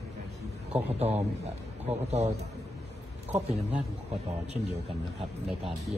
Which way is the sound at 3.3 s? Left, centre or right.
Right.